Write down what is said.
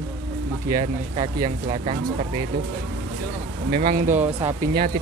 Kemudian kaki yang belakang seperti itu. Memang untuk sapinya.